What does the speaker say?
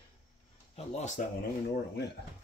I lost that one. I don't know where it went.